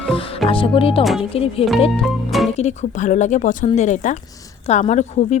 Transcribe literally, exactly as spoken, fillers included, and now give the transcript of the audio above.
আশা করি এটা অনেকেরই ফেভারেট, অনেকেরই খুব ভালো লাগে, পছন্দের এটা। তো আমারও খুবই।